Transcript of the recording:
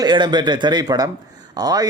இடம்பெற்ற திரைப்படம்.